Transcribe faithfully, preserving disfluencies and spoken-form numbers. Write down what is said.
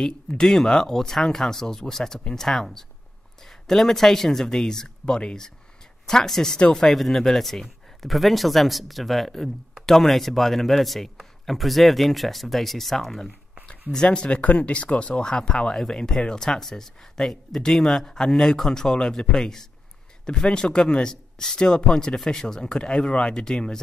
Duma, or town councils, were set up in towns. The limitations of these bodies. Taxes still favoured the nobility. The provincial zemstvo dominated by the nobility and preserved the interests of those who sat on them. The zemstvo couldn't discuss or have power over imperial taxes. They, the Duma had no control over the police. The provincial governors still appointed officials and could override the Duma's.